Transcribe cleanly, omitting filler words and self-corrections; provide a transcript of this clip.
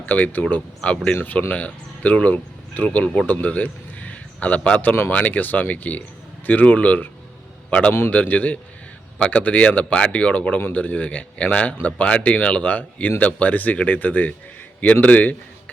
வைத்து விடும் அப்படின்னு சொன்ன திருவள்ளுவர் திருக்குறள் போட்டிருந்தது. அதை பார்த்தோன்னே மாணிக்க சுவாமிக்கு திருவள்ளுவர் படமும் தெரிஞ்சது, பக்கத்துலேயே அந்த பாட்டியோட படமும் தெரிஞ்சதுங்க. ஏன்னா அந்த பாட்டியினால தான் இந்த பரிசு கிடைத்தது என்று.